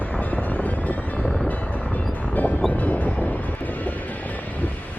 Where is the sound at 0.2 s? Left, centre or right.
Left.